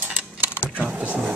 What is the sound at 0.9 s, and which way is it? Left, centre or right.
Speech, right.